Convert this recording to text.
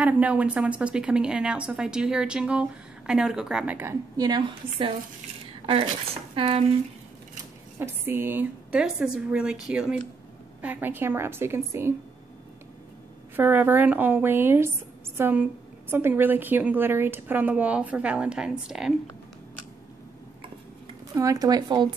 Kind of know when someone's supposed to be coming in and out, so if I do hear a jingle, I know to go grab my gun, you know? So, all right. Let's see. This is really cute. Let me back my camera up so you can see. Forever and always. Something really cute and glittery to put on the wall for Valentine's Day. I like the way it folds.